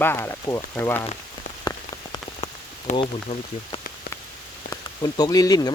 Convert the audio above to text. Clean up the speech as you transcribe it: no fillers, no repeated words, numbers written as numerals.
บ้าละกูข่อยว่า โอ้ พุ่นเขาไปเก็บ ฝนตกลิ่นๆ ก็